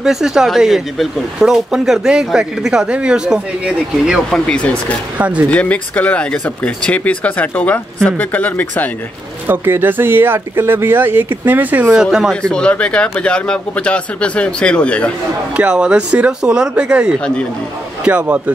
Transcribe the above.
रुपये से स्टार्ट है ये। हाँ जी, बिल्कुल। थोड़ा ओपन कर दें, एक पैकेट दिखा दें व्यूअर्स को। जैसे ये देखिए, ये ओपन पीस है इसके। हाँ जी। ये मिक्स कलर आएंगे सबके, 6 पीस का सेट होगा, सबके कलर मिक्स आएंगे। ओके, जैसे ये आर्टिकल है भैया, ये कितने में सेल हो जाता है मार्केट में? 16 रुपए का है, बाजार में आपको 50 रुपए से सेल हो जाएगा। क्या बात है, सिर्फ 16 रुपए का है ये? हाँ जी, हाँ जी। क्या बात है।